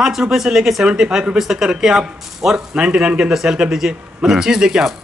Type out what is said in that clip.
5 रुपए से लेके 75 रुपए तक का रखे आप और 99 के अंदर सेल कर दीजिए। मतलब चीज देखिए आप।